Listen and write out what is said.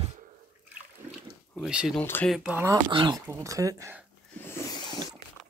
On va essayer d'entrer par là. Alors pour entrer.